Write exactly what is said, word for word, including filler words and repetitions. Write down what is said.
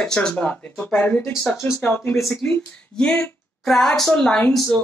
Structures बनाते हैं। तो पैरालिटिक स्ट्रक्चर्स क्या होती हैं बेसिकली, ये क्रैक्स और लाइंस।